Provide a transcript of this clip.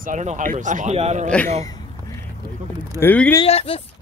I don't know how to respond. Yeah, I don't really know.